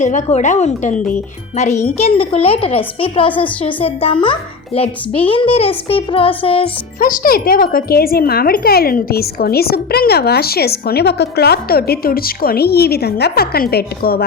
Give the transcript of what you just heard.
నిల్వ కూడా ఉంటుంది. మరి ఇంకెందుకు late, recipe process చూసేద్దామా? Let's begin the recipe process. First అయితే 1 కేజీ మామిడికాయలను తీసుకొని శుభ్రంగా వాష్ చేసుకొని ఒక క్లాత్ తోటి తుడుచుకొని ఈ విధంగా పక్కన పెట్టుకోవాలి.